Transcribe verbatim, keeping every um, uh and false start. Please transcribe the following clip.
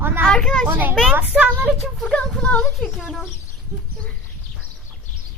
Arkadaşlar, beni tutanlar için Furkan'ın kulağını çekiyorum.